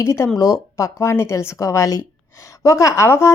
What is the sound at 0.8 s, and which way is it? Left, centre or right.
Speech, left.